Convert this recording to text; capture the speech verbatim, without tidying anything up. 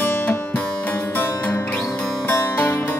(no speech)